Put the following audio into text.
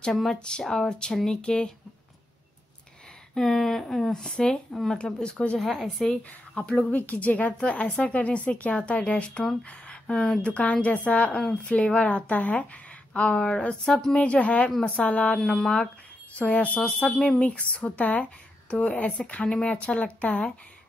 चम्मच और छन्नी के से, मतलब इसको जो है ऐसे ही आप लोग भी कीजिएगा। तो ऐसा करने से क्या होता है, रेस्टोरेंट दुकान जैसा फ्लेवर आता है। और सब में जो है मसाला, नमक, सोया सॉस सब में मिक्स होता है, तो ऐसे खाने में अच्छा लगता है।